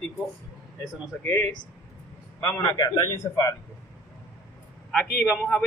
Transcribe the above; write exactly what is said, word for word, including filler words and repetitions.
Eso no sé qué es. Vámonos acá, tallo encefálico. Aquí vamos a ver.